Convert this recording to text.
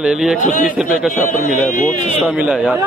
ले लिए, 130 रुपये का शापर मिला है, बहुत सस्ता मिला है यार।